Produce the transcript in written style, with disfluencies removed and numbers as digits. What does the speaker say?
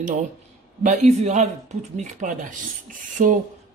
But if you have put milk powder, so.